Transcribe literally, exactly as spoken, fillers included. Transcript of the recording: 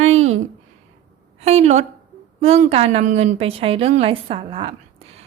ให้ ให้ลดเรื่องการนำเงินไปใช้เรื่องไร้สาระ